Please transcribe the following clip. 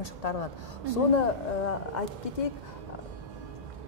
Шығарылады. Соны айтып кетейік.